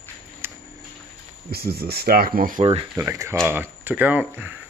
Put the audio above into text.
This is the stock muffler that I took out.